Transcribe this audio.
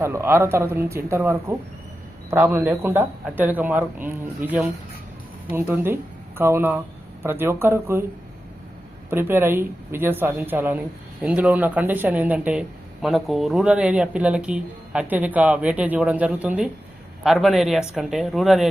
ఆరో తరగతి నుంచి ఇంటర్ వరకు ప్రాబ్లం లేకుండా అత్యధిక విజయం ఉంటుంది. కావున ప్రతి ఒక్కరికి ప్రిపేర్ అయ్యి విజయం సాధించాలని. ఇందులో ఉన్న కండిషన్ ఏంటంటే, మనకు రూరల్ ఏరియా పిల్లలకి అత్యధిక వేటేజ్ ఇవ్వడం జరుగుతుంది అర్బన్ ఏరియాస్ కంటే రూరల్.